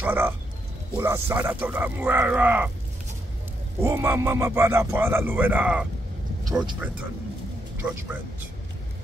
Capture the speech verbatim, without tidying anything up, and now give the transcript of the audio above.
Sada, Ula Sada to the Muera. Uma Mama Bada Pada Luena. Judgment and judgment.